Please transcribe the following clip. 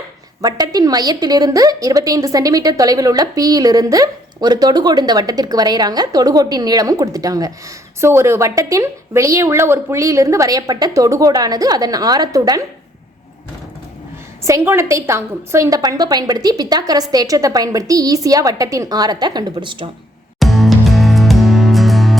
வட்டத்தின் மையத்திலிருந்து 25 சென்டிமீட்டர் தொலைவில் உள்ள Pயிலிருந்து ஒரு தொடுகோடு இந்த வட்டத்திற்கு வரைகிறாங்க. தொடுகோட்டின் நீளமும் கொடுத்துட்டாங்க. ஸோ ஒரு வட்டத்தின் வெளியே உள்ள ஒரு புள்ளியிலிருந்து வரையப்பட்ட தொடுகோடானது அதன் ஆரத்துடன் செங்கோணத்தை தாங்கும். ஸோ இந்த பண்பை பயன்படுத்தி, பித்தாகரஸ் தேற்றத்தை பயன்படுத்தி ஈஸியாக வட்டத்தின் ஆரத்தை கண்டுபிடிச்சிட்டோம்.